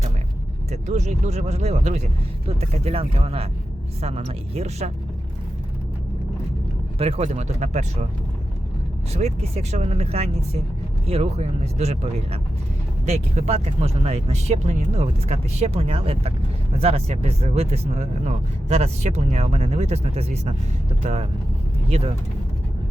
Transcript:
Це дуже і дуже важливо, друзі. Тут така ділянка, вона сама найгірша. Переходимо тут на першу швидкість, якщо ви на механіці, і рухаємось дуже повільно. В деяких випадках можна навіть на щепленні, ну, витискати щеплення, але так, от зараз я без витисну, ну, зараз щеплення у мене не витиснуте, звісно. Тобто їду.